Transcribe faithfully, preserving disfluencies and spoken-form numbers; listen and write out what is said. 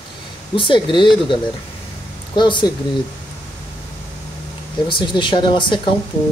O segredo, galera, qual é o segredo? É vocês deixarem ela secar um pouco.